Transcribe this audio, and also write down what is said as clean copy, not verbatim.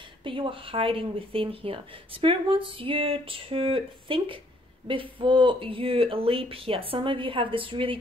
But you are hiding within here. Spirit wants you to think before you leap here. Some of you have this really